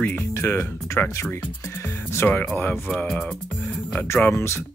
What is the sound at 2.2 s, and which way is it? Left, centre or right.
Speech, left.